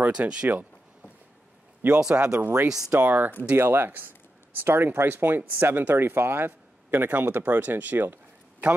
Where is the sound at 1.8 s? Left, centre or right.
Right.